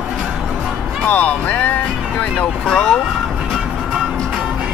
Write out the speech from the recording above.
Oh man, you ain't no pro.